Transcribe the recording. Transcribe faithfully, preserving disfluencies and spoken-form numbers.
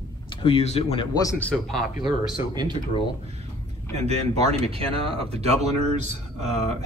who used it when it wasn't so popular or so integral. And then Barney McKenna of the Dubliners uh,